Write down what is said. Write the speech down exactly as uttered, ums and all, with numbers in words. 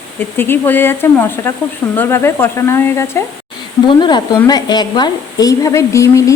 এর থেকেই বোঝা যাচ্ছে মশলাটা খুব সুন্দরভাবে কষানো হয়ে গেছে। বন্ধুরা, তোমরা একবার এইভাবে ডিম ইলিশ।